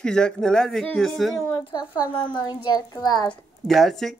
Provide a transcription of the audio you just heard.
Çıkacak? Neler bekliyorsun? Sürpriz yumurta falan oyuncaklar. Gerçek.